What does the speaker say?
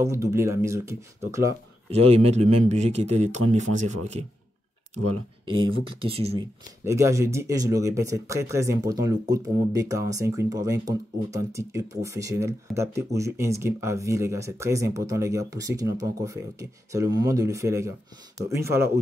Vous doublez la mise, ok. Donc là, je vais remettre le même budget qui était de 30 000 francs CFA, ok. Voilà. Et vous cliquez sur jouer. Les gars, je dis et je le répète, c'est très très important le code promo B45WIN pour avoir un compte authentique et professionnel adapté au jeu Game à vie, les gars. C'est très important, les gars, pour ceux qui n'ont pas encore fait, ok. C'est le moment de le faire, les gars. Donc une fois là,